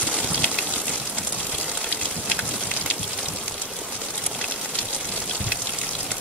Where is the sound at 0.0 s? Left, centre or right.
Right.